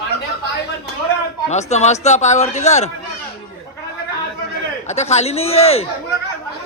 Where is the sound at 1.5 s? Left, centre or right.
Left.